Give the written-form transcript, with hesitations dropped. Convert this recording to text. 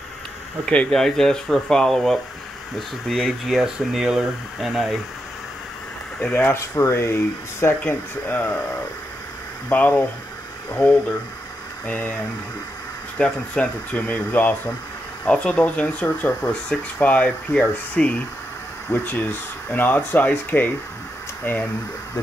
Okay guys, asked for a follow-up. This is the AGS annealer, and it asked for a second bottle holder, and Stefan sent it to me. It was awesome. Also, those inserts are for a 6.5 PRC, which is an odd size case, and the